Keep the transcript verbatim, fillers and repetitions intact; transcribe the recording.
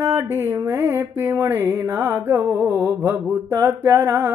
नाडी में पीवणे नागवो भभूता प्यारा।